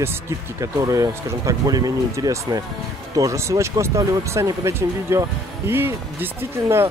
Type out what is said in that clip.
Скидки, которые, скажем так, более-менее интересны, тоже ссылочку оставлю в описании под этим видео. И действительно,